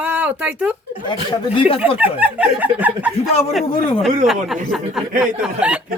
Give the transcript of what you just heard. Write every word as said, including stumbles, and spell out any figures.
তাই তো। একসাথে দুই কাজ করতে হয়, জুতা পরবো, গরু গরু। এই তো ভাই।